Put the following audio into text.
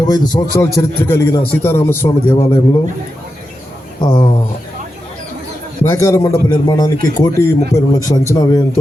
25 సంవత్సరాల చరిత్ర కలిగిన సీతారామస్వామి దేవాలయంలో ప్రాకార మండప నిర్మాణానికి 1,32,00,000 అంచనా వ్యయంతో.